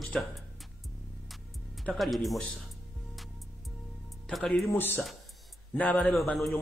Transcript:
Kitanda. Ttaka lye limussa, ttaka lye limussa n'abaana be banoonya.